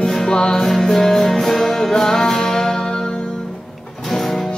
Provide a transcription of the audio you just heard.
กว่าเธอจะรัก